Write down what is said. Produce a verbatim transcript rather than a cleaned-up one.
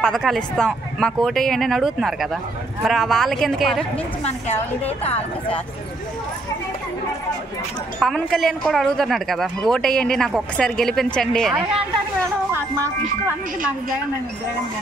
పథకాలు ఇస్తాం, మాకు ఓటేయండి అని అడుగుతున్నారు కదా, మరి ఆ వాళ్ళకి ఎందుకు వేయరు? నుంచి మనకి ఎవరిదైతే వాళ్ళకే చేస్తుంది. పవన్ కళ్యాణ్ కూడా అడుగుతున్నాడు కదా, ఓటేయండి నాకు ఒక్కసారి గెలిపించండి అని. అలాగే అంటారు మేడం, మాకు మాకు ఇష్టం అన్నది మాకు జగన్ జగన్.